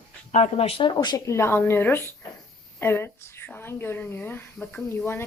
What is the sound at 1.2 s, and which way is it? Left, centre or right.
Speech, left.